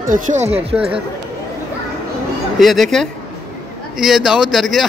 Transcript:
Show here, show here. ये देखें, ये दाऊद डर गया।